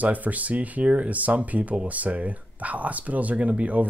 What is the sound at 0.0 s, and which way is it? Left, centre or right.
Speech, right.